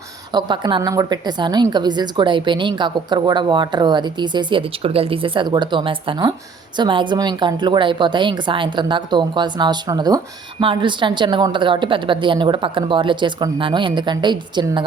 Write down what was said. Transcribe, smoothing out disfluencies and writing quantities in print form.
ఒక పక్కన అన్నం కూడా పెట్టేశాను. ఇంకా విజిల్స్ కూడా అయిపోయినాయి. ఇంకా కుక్కర్ కూడా వాటర్ అది తీసేసి, అది చిక్కుడుకాయలు తీసేసి అది కూడా తోమేస్తాను. సో మ్యాక్సిమం ఇంకా అంట్లు కూడా అయిపోతాయి. ఇంకా సాయంత్రం దాకా తోముకోవాల్సిన అవసరం ఉండదు. మా అంట్లు స్టాండ్ చిన్నగా ఉంటుంది కాబట్టి పెద్ద పెద్ద అన్నీ కూడా పక్కన బార్లే చేసుకుంటున్నాను. ఎందుకంటే ఇది చిన్నగా.